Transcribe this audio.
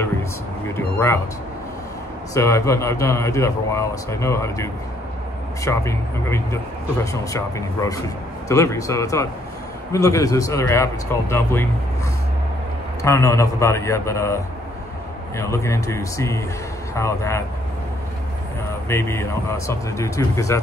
Deliveries, and we do a route. So I did that for a while, so I know how to do shopping, I mean, professional shopping and grocery delivery. So I thought, I've been looking at this other app. It's called Dumpling. I don't know enough about it yet, but you know, looking into see how that maybe, you know, something to do too, because that's